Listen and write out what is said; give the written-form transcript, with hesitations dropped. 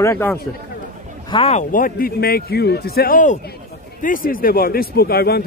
Correct answer. How? What did make you to say, oh, this is the one, this book I want?